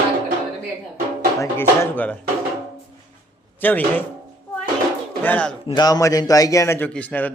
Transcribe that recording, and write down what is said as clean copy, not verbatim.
બેઠા. અને કૃષ્ણા શું કરે? કેમ નહીં ગામમાં જઈને તો આવી ગયા ને. જો કૃષ્ણા તો.